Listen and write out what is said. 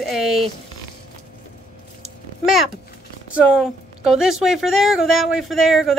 A map. So go this way for there, go that way for there, go